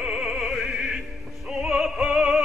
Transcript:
Suo.